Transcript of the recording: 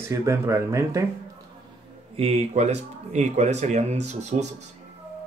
Sirven realmente y cuáles serían sus usos.